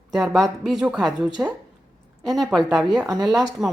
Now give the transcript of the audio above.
ત્યારબાદ બીજું ખાજું છે એને પલટાવીએ અને લાસ્ટમાં.